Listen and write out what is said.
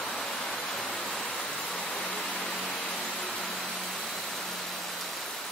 (no speech)